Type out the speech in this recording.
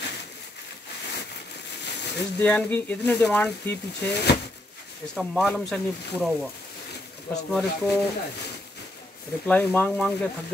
इस डिजाइन की इतनी डिमांड थी पीछे, इसका माल हमसे नहीं पूरा हुआ। कस्टमर इसको रिप्लाई मांग मांग के थक।